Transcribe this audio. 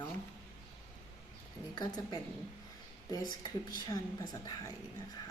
เนาะ อันนี้ก็จะเป็น description ภาษาไทยนะคะ